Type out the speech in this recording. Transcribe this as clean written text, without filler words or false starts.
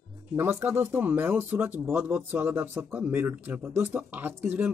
नमस्कार दोस्तों, मैं हूं सूरज। बहुत बहुत स्वागत है आप सबका मेरे यूट्यूब चैनल पर। दोस्तों आज की वीडियो में।